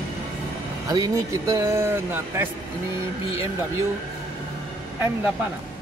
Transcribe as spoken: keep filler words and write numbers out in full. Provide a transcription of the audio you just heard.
Hari ini kita nak test ini B M W M lapan lah.